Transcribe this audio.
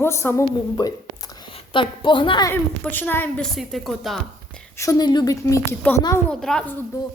Самому вбити. Так, погнаємо, починаємо бісити кота. Що не любить Мікі. Погнали одразу до.